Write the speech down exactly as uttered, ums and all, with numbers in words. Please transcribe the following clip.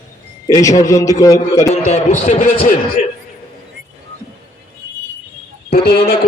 এই ষড়যন্ত্রকারী তারা বুঝতে পেরেছেন প্রতারণা।